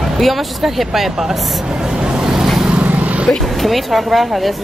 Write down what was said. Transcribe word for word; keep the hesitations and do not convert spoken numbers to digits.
We almost just got hit by a bus. Wait, can we talk about how this